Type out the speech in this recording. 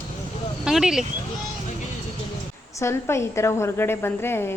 ಅಂಗಡೀಲಿ. ಸ್ವಲ್ಪ ಈ ಥರ ಹೊರಗಡೆ ಬಂದರೆ.